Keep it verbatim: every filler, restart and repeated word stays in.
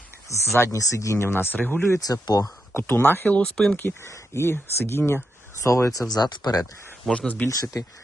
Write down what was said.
Заднє сидіння в нас регулюється по куту нахилу спинки, і сидіння совається взад-вперед. Можна збільшити.